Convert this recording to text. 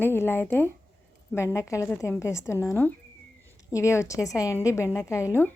ఇలా అయితే బెండకాయలతో తెంపేస్తున్నాను. ఇవే వచ్చేసాయండి బెండకాయలు.